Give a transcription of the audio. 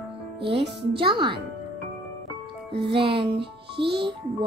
is John. Then he